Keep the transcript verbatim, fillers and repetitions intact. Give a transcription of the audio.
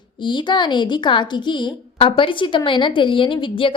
ఈత అనేది కాకికి అపరిచితమైన, తెలియని విద్య.